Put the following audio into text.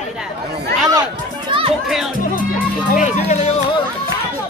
Alan.